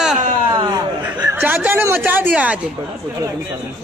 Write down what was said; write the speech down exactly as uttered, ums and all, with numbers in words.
चाचा ने मचा दिया आज।